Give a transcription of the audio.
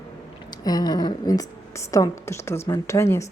Więc stąd też to zmęczenie.